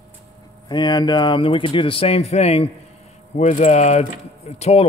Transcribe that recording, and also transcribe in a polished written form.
And then we could do the same thing with total.